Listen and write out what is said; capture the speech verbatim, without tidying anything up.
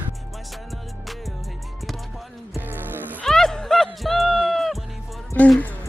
Might sign another deal, hey. Get my partner deal, hey. I go to jail, hey. Money for the bill.